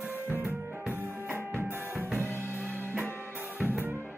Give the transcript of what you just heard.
(no speech)